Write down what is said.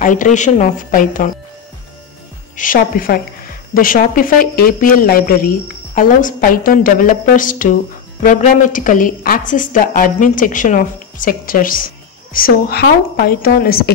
Iteration of Python. Shopify. The Shopify APL library allows Python developers to programmatically access the admin section of sectors. So how Python is